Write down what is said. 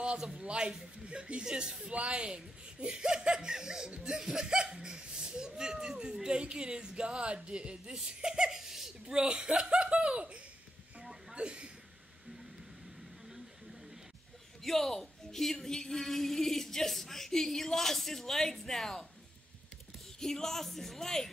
Laws of life. He's just flying. This bacon is God. This bro. Yo, he lost his legs now. He lost his legs.